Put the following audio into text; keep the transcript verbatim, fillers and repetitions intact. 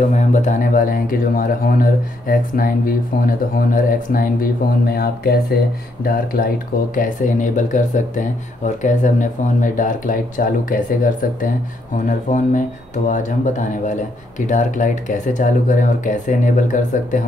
में हम बताने वाले हैं कि जो हमारा Honor X nine B phone है, तो Honor X nine B phone में आप कैसे डार्क लाइट को कैसे इनेबल कर सकते हैं और कैसे अपने फ़ोन में डार्क लाइट चालू कैसे कर सकते हैं होनर फ़ोन में। तो आज हम बताने वाले हैं कि डार्क लाइट कैसे चालू करें और कैसे इनेबल कर सकते हैं।